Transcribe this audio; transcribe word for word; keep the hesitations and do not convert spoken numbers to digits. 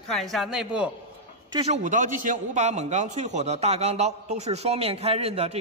看一下内部，这是五刀机型，五把猛钢淬火的大钢刀，都是双面开刃的这。